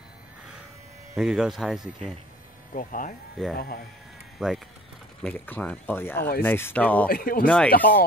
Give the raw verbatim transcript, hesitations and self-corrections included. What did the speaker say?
Make it go as high as you can. Go high? Yeah. How high? Like, make it climb. Oh yeah. Oh, nice stall. It, it nice. Stall.